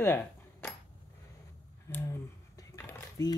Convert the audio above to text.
At that. Take off these.